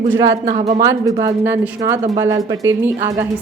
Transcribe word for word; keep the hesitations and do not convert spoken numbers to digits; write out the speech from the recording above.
ગુજરાતના હવામાન વિભાગના નિષ્ણાત અંબાલાલ પટેલની આગાહી.